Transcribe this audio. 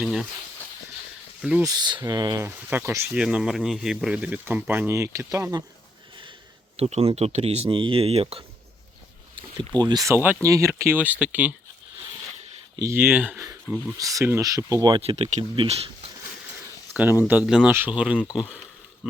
Плюс також є номерні гібриди від компанії Кітано. Тут вони тут різні, є як типові салатні огірки ось такі. Є сильно шиповаті, такі більш, скажімо так, для нашого ринку.